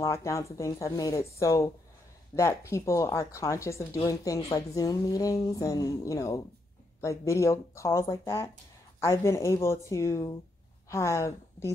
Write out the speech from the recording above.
Lockdowns and things have made it so that people are conscious of doing things like Zoom meetings and, you know, like video calls like that. I've been able to have these